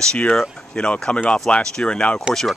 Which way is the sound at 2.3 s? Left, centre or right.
Centre.